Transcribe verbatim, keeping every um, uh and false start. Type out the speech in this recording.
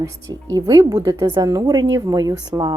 І ви будете занурені в мою славу.